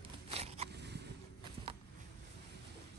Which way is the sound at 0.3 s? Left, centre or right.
Centre.